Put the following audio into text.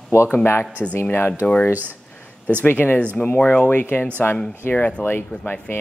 Welcome back to Zeman Outdoors. This weekend is Memorial Weekend, so I'm here at the lake with my family.